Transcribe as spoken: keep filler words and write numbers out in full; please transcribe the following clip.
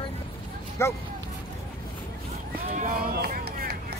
Go.